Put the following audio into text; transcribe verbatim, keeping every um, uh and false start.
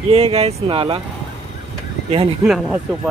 ये है गाइस नाला, यानी नाला सुपारा।